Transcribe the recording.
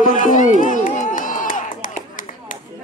Bengku.